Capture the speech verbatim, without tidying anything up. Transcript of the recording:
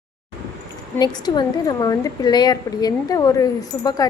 Next வந்து நம்ம வந்து பிள்ளையார் பிடி, எந்த ஒரு சுபகாரியம்.